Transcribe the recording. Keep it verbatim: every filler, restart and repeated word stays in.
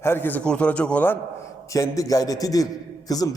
Herkesi kurtaracak olan kendi gayretidir. Kızım.